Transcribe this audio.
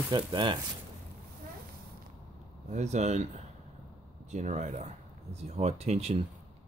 Look at that. Ozone generator. There's your high tension.